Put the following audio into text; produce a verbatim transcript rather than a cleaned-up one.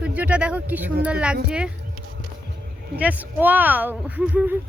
সূর্যটা দেখো কি সুন্দর লাগছে, জাস্ট ওয়াও।